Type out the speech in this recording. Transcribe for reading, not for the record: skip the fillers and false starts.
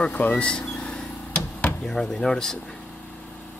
Closed, you hardly notice it.